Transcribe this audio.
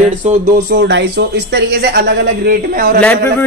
150, 200, 250, इस तरीके से अलग अलग रेट में। और लैंप भी।